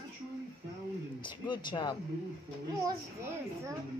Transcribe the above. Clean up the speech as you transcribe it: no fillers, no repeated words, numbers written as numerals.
Good job. What's this?